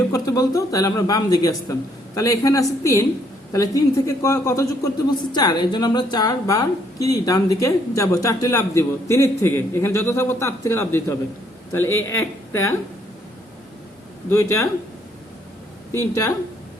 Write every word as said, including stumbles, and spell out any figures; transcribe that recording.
করতে বলতো, তাহলে আমরা বাম দিকে আসতাম। তাহলে এখানে আছে তিন, তাহলে তিন থেকে কত যোগ করতে বলছে? চার। এর জন্য আমরা চার বার কি ডান দিকে যাব, চারটে লাফ দিব তিনের থেকে, এখানে যত থাকবো তার থেকে লাফ দিতে হবে। তাহলে এই একটা, দুইটা, তিনটা।